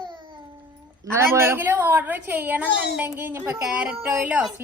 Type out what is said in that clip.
അപ്പൊ എന്തെങ്കിലും ഓർഡർ ചെയ്യണം എന്നുണ്ടെങ്കിൽ ഇനിയിപ്പോ കാരറ്റ് ഓയിലോ.